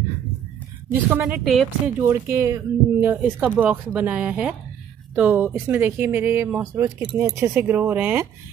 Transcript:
जिसको मैंने टेप से जोड़ के इसका बॉक्स बनाया है। तो इसमें देखिए मेरे मॉस रोज कितने अच्छे से ग्रो हो रहे हैं।